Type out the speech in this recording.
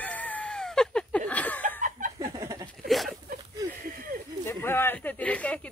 Después te tiene que desquitar.